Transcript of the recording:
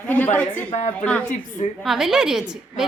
പിന്നെ കുറച്ച് ചിപ്സ്. ആ, വലിയ അരി വെച്ച്.